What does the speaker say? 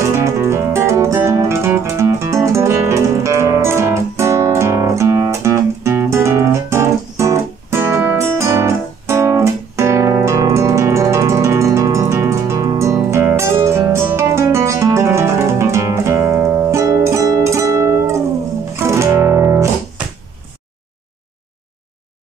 (no speech)